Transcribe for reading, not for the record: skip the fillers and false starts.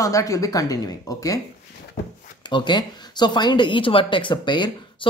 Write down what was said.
On that you'll be continuing. Okay, so find each vertex pair. So